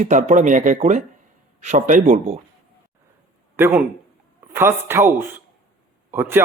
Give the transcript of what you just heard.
তারপর আমি এক এক করে সবটাই বলবো। দেখুন, ফার্স্ট হাউস হচ্ছে।